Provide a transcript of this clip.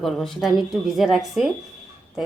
করব, সেটা আমি একটু ভিজে রাখছি।